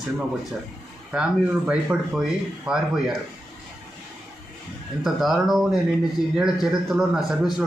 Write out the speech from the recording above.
సినిమాకి వచ్చారు. ఫ్యామిలీలో భయపడిపోయి పారిపోయారు. ఇంత దారుణం నేను ఇన్నేళ్ల చరిత్రలో నా సర్వీస్లో.